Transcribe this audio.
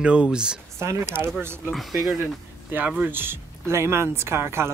Nose. Standard calipers look bigger than the average layman's car caliper.